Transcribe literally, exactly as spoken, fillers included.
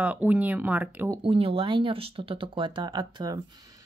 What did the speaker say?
Унимарк, Унилайнер, что-то такое. Это от.